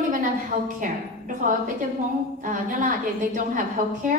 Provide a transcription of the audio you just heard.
Even have health care. They don't have health care.